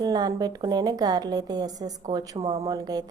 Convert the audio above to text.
నానబెట్టుకునే గారెలు అయితే వేసేసుకోవచ్చు మామూలుగా అయితే.